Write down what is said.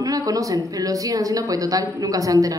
No la conocen, pero lo siguen haciendo porque total nunca se enterar.